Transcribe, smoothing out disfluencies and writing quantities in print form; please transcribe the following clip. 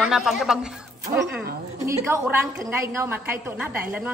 Na pang bang. Ngiga orang ke ngai ngau makai tu nadai lah.